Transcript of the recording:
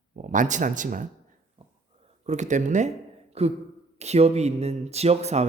뭐 많진 않지만. 그렇기 때문에 그 기업이 있는 지역 사회.